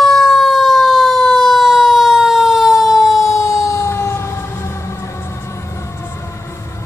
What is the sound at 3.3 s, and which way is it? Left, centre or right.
Fire engine, left.